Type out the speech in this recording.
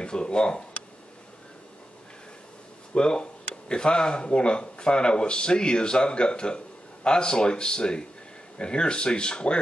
Foot long. Well, if I want to find out what C is, I've got to isolate C. And here's C squared.